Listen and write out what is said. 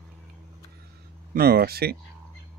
Nueva, sí.